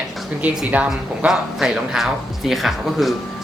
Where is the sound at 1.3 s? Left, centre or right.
Centre.